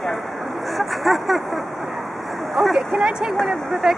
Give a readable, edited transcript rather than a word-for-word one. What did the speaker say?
Okay, can I take one of Rebecca?